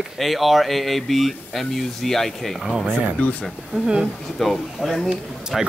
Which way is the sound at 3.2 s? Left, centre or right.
Left.